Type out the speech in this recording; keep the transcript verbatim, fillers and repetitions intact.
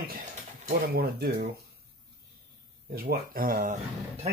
What I'm gonna do is what uh,